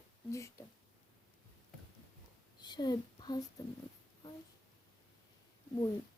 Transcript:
Düştü. Şöyle bir pastamız var. Bu.